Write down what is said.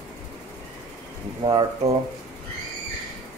তোমার আরেকটু।